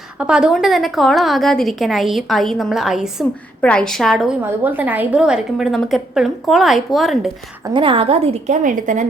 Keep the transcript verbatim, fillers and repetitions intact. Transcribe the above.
അപ്പോൾ അതുകൊണ്ട് തന്നെ കോളം ആകാതിരിക്കാനായി ഐ നമ്മൾ ഐസും ഇപ്പോൾ ഐ ഷാഡോയും അതുപോലെ തന്നെ ഐബ്രോ വരയ്ക്കുമ്പോഴും നമുക്ക് എപ്പോഴും കോളമായി പോകാറുണ്ട്. അങ്ങനെ ആകാതിരിക്കാൻ വേണ്ടി തന്നെ.